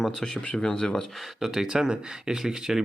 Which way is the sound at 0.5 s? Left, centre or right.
Centre.